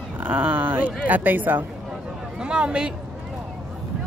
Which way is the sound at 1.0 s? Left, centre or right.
Right.